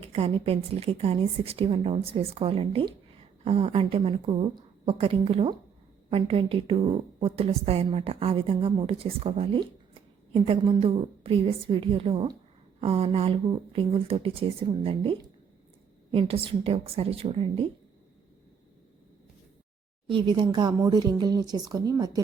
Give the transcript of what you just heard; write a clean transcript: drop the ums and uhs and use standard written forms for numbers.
కానీ పెన్సిల్కి కానీ 61 రౌండ్స్ వేసుకోవాలండి. అంటే మనకు ఒక రింగులో 122 ఒత్తులు వస్తాయన్నమాట. ఆ విధంగా మూడు చేసుకోవాలి. ఇంతకుముందు ప్రీవియస్ వీడియోలో 4 రింగులతోటి చేసి ఉందండి. ఇంట్రెస్ట్ ఉంటే ఒకసారి చూడండి. ఈ విధంగా 3 రింగుల్ని చేసుకొని మధ్య